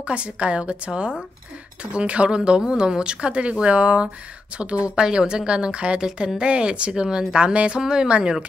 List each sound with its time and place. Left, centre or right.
0.0 s a woman's voice: right